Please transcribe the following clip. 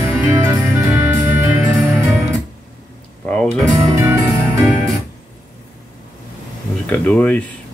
Pausa. Música 2.